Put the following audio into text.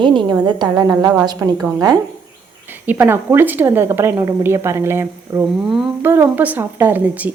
நீங்கள் வந்து தலை நல்லா வாஷ் பண்ணிக்கோங்க. இப்போ நான் குளிச்சுட்டு வந்ததுக்கப்புறம் என்னோடய முடியை பாருங்களேன், ரொம்ப ரொம்ப சாஃப்டாக இருந்துச்சு.